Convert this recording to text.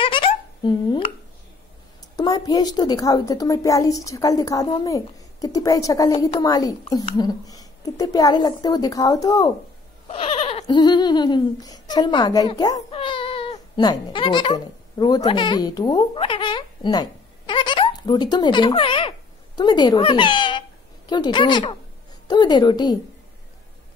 तुम्हारे फेस तो दिखाओ इधर, तुम्हारी प्यारी सी शक्ल दिखा दो हमें। कितनी प्यारी शक्ल हैगी तुम्हारी। कितने प्यारे लगते हो, दिखाओ तो। शर्मा गई क्या? नहीं नहीं, रोते नहीं, रोते नहीं बेटू, नहीं। रोटी तुम्हें दे, तुम्हें दे रोटी? क्यों टीटू, तुम्हें दे रोटी?